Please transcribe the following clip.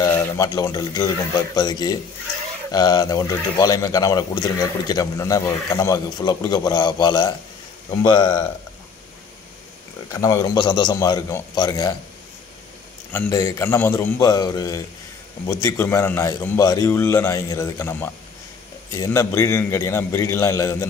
அந்த மாட்டில் 1.5 லிட்டர் இருக்கும் இப்போதைக்கு. அந்த 1.5 லிட்டர் பாலையுமே கண்ணம்மாட்ட கொடுத்துருங்க குடிக்கட்டும் அப்படின்னோடனே இப்போ கண்ணம்மாவுக்கு ஃபுல்லாக கொடுக்க போகிறா பாலை. ரொம்ப கண்ணம்மாவுக்கு ரொம்ப சந்தோஷமாக இருக்கும் பாருங்கள். அண்டு கண்ணம்மா வந்து ரொம்ப ஒரு புத்தி கூர்மையான நாய், ரொம்ப அறிவுள்ள நாய்ங்கிறது கண்ணம்மா. என்ன ப்ரீடுன்னு கேட்டிங்கன்னா ப்ரீடெலாம் இல்லை, இது வந்து.